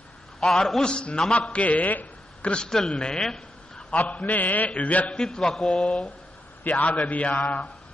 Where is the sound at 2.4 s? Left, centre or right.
Centre.